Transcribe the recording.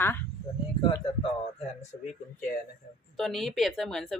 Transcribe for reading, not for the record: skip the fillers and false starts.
ตัวนี้ก็จะต่อแทนสวิตช์กุญแจนะครับ ตัวนี้เปรียบเสมือนส